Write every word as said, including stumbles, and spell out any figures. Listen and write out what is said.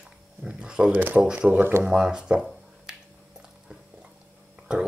Most azért kóstolgatom már ezt a.